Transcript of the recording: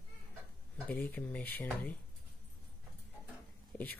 Brick masonry is.